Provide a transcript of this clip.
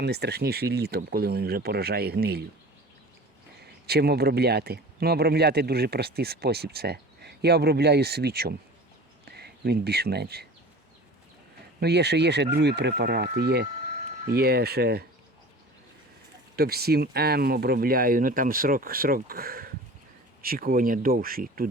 Найстрашніший літом, коли він вже поражає гнилю. Чим обробляти? Ну, обробляти дуже простий спосіб це. Я обробляю свічом. Він більш-менш. Ну, є ще другі препарати, є ще Топ 7М обробляю, ну там срок очікування довший. Тут.